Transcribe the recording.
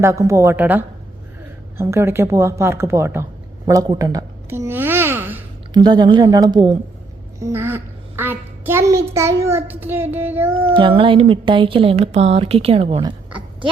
ഉണ്ടാക്കും പോവാട്ടടാ. നമുക്ക് എവിടേക്കാ പോവാ? പാർക്ക് പോവാട്ടോ. ഇവളെ കൂട്ടണ്ട. പിന്നെ എന്താ, ഞങ്ങൾ രണ്ടാളും പോവും. അച്ഛൻ മിഠായി കൊടുത്തിട്ടു. ഞങ്ങൾ അതിന് മിഠായിക്കല്ല, ഞങ്ങൾ പാർക്കിക്കാണ് പോണേ. അച്ഛൻ.